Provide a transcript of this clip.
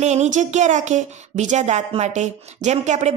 એની જગ્યા રાખે બીજા દાંત માટે. જેમ કે આપણે.